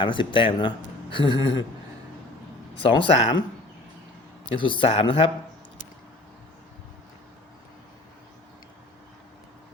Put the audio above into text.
10 แต้มเนาะ 2-3ยังสุด3นะครับ